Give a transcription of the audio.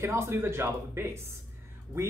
It can also do the job of a base. We